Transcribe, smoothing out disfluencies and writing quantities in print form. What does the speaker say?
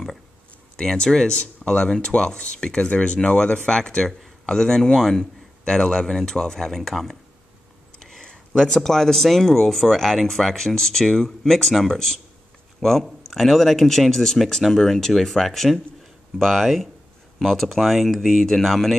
The answer is 11 twelfths, because there is no other factor other than 1 that 11 and 12 have in common. Let's apply the same rule for adding fractions to mixed numbers. Well, I know that I can change this mixed number into a fraction by multiplying the denominator.